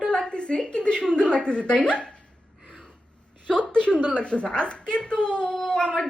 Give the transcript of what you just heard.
লাগতেছে, কিন্তু সুন্দর লাগতেছে, তাই না? সত্যি সুন্দর লাগতেছে। আজকে তো আমার।